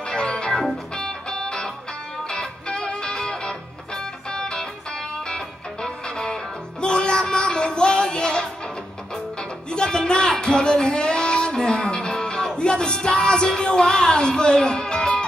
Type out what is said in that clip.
Moonlight Mama, oh yeah. You got the night colored hair now. You got the stars in your eyes, baby.